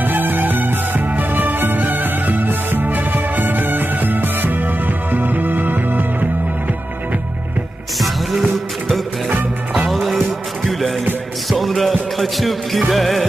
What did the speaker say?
Sarılıp öpen, ağlayıp gülen, sonra kaçıp giden.